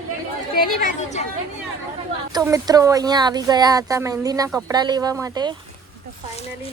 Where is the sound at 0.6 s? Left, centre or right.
Left.